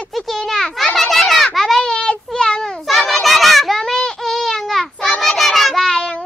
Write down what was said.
Ciki na. Baba ne ya siya min. Domin in yanga. Ga yanga.